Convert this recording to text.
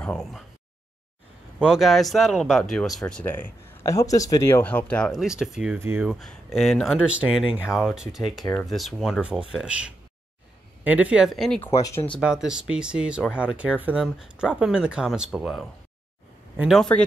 Home. Well guys, that'll about do us for today. I hope this video helped out at least a few of you in understanding how to take care of this wonderful fish. And if you have any questions about this species or how to care for them, drop them in the comments below. And don't forget